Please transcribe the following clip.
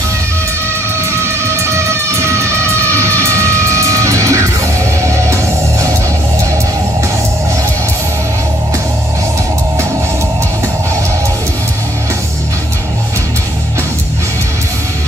(no speech)